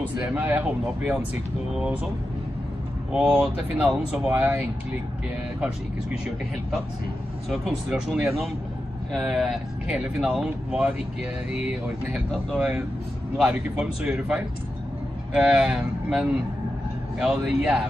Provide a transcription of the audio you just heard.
Konsentrere meg. Jeg hovna opp i ansiktet og sånn. Og til finalen så var jeg egentlig ikke, kanskje ikke skulle kjørt i hele tatt. Så konsentrasjon gjennom hele finalen var ikke i orden i hele tatt. Og nå er du ikke i form, så gjør du feil. Men jeg hadde jævlig.